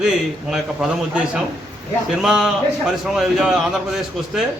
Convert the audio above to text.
ఇది మా యొక్క ప్రథమ ఉద్దేశం. సినిమా పరిశ్రమ ఆంధ్రప్రదేశ్కి వస్తే.